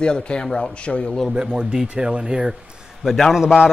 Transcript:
The other camera out and show you a little bit more detail in here. But down on the bottom,